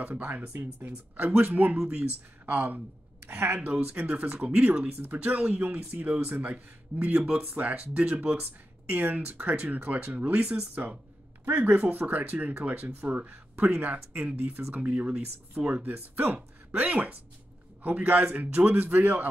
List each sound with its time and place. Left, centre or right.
0.0 s speech: right
11.4 s speech: right
15.6 s speech: right
16.3 s speech: right